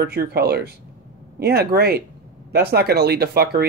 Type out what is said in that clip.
Her true colors. Yeah, great. That's not going to lead to fuckery.